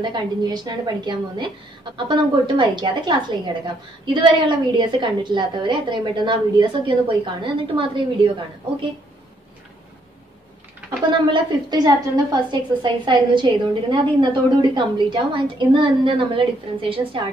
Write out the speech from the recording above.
Continuation ആണ് പഠിക്കാൻ പോകുന്നത്. അപ്പൊ നമുക്ക് ഒട്ടും വൈകാതെ ക്ലാസ്സിലേക്ക് കിടക്കാം. ഇതുവരെയുള്ള വീഡിയോസ് കണ്ടിട്ടില്ലാത്തവരെ എത്രയും പെട്ടെന്ന് ആ വീഡിയോസ് ഒക്കെ ഒന്ന് പോയി കാണുക, എന്നിട്ട് മാത്രമേ വീഡിയോ കാണൂ. ഓക്കെ, അപ്പൊ നമ്മൾ ഫിഫ്ത്ത് ചാപ്റ്ററിന്റെ ഫസ്റ്റ് എക്സസൈസ് ആയിരുന്നു ചെയ്തുകൊണ്ടിരുന്നത്. അത് ഇന്നത്തോടുകൂടി കംപ്ലീറ്റ് ആവും. ആൻഡ് ഇന്ന് തന്നെ നമ്മൾ ഡിഫറൻസിയേഷൻ സ്റ്റാർട്ട്.